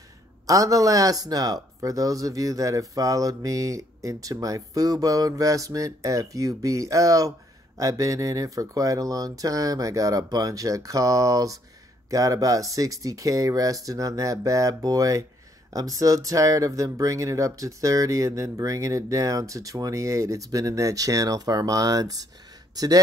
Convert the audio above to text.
On the last note, for those of you that have followed me into my FUBO investment, FUBO, I've been in it for quite a long time. I got a bunch of calls, got about 60K resting on that bad boy. I'm so tired of them bringing it up to 30 and then bringing it down to 28. It's been in that channel for months. Today,